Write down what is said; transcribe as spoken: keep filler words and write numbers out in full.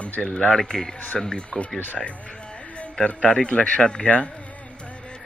आमचे लाडके संदीप कोकीळ साहेब. तर तारीख लक्षात घ्या.